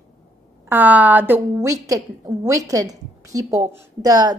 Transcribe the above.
The wicked, wicked people, the